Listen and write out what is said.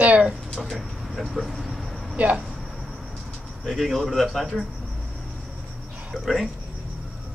There. Okay, that's perfect. Yeah. Are you getting a little bit of that plantar? Ready?